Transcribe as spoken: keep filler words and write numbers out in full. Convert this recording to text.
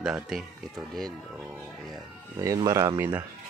Dati, ito din. Oh, ayan. Ngayon marami na.